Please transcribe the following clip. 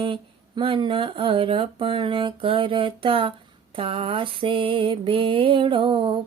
મન અર્પણ કરતા થાશે બેડો.